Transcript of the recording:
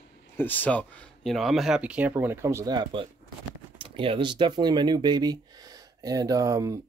So, you know, I'm a happy camper when it comes to that. But yeah, this is definitely my new baby. And